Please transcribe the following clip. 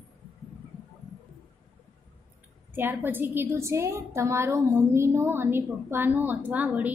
ત્યાર પછી કીધું છે, તમારો મમ્મીનો અને પપ્પાનો અથવા વડીલ.